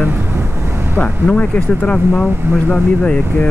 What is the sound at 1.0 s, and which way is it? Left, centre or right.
Speech, left.